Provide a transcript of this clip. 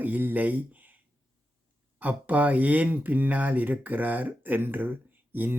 இல்லை, அப்பா ஏன் பின்னால் இருக்கிறார் என்று.